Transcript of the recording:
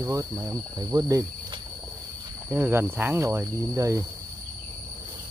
Vớt mà em phải vớt đêm. Thế là gần sáng rồi đi đến đây.